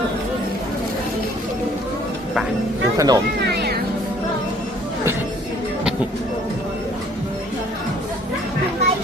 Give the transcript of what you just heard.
ไปดูขนม อะไรอ่ะ